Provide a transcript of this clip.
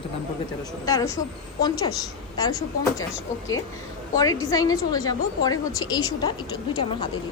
দাম পড়বে 1300। 1350, 1350। ওকে, পরের ডিজাইনে চলে যাব। পরে হচ্ছে এই শুটা, একটু দুইটা আমার হাতে দিই।